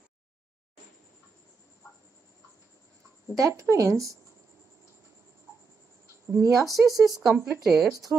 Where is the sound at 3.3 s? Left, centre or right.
Right.